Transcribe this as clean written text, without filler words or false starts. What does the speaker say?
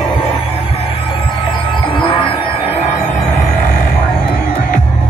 (no speech)